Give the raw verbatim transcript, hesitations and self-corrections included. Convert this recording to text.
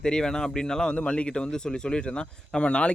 தெரிய வேணாம் அப்படின்னலாம் வந்து மல்லிகிட்ட வந்து சொல்லி சொல்லிட்டு இருந்தான். நம்ம நாளைக்கு.